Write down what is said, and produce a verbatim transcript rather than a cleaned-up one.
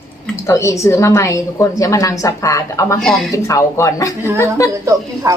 เก้าอี้ซื้อมาใหม่ทุกคนเสียมานั่งซักผ้าก็เอามาห้องกินเขาวก่อนนะ ถือโต๊ะกินข้าว.